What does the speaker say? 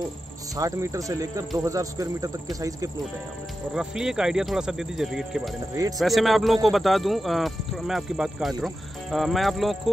60 metre से लेकर 2000 square metre तक के साइज के प्लॉट है यहाँ पे। और रफली एक आइडिया थोड़ा सा दे दीजिए रेट के बारे में। रेट्स वैसे मैं आप लोगों को बता दूं, मैं आपकी बात काट रहा हूँ, मैं आप लोगों को।